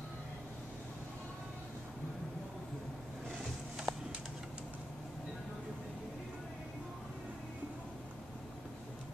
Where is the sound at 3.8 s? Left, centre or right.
Centre.